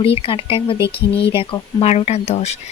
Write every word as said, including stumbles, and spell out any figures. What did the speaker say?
ঘড়ির কাঁটাটা একবার দেখিয়ে নিই, এই দেখো বারোটা দশ।